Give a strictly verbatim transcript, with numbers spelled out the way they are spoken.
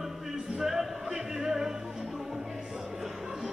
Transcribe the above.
Sentimientos.